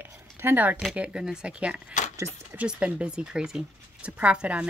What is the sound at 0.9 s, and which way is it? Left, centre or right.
Speech, centre.